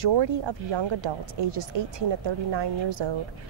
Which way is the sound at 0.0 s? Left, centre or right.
Right.